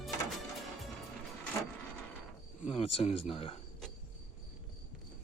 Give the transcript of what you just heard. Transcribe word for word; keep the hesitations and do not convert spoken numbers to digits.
Ну, це не знаю.